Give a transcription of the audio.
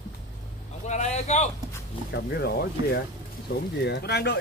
Ông có ra đây hay không? Cầm cái rổ gì vậy? Xuống gì vậy? Tôi đang đợi.